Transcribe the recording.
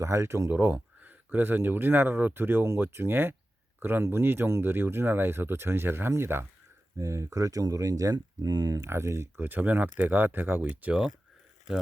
할 정도로, 그래서 이제 우리나라로 들여온 것 중에 그런 무늬종들이 우리나라에서도 전시를 합니다. 예, 그럴 정도로 이제 아주 그 저변 확대가 돼가고 있죠.